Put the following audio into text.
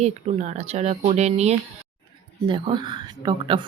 একটু নাড়াচাড়া করে নিয়ে দেখো টকটা।